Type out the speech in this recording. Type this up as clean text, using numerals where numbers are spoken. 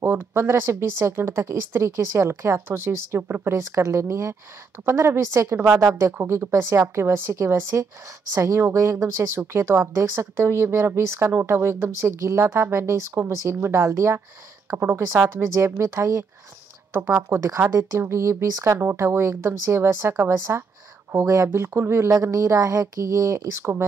और 15 से 20 सेकंड तक इस तरीके से हल्के हाथों से इसके ऊपर प्रेस कर लेनी है। तो 15-20 सेकंड बाद आप देखोगे कि पैसे आपके वैसे के वैसे सही हो गए, एकदम से सूखे। तो आप देख सकते हो ये मेरा 20 का नोट है वो एकदम से गीला था, मैंने इसको मशीन में डाल दिया, कपड़ों के साथ में जेब में था ये। तो मैं आपको दिखा देती हूँ कि ये 20 का नोट है वो एकदम से वैसा का वैसा हो गया, बिल्कुल भी लग नहीं रहा है कि ये इसको।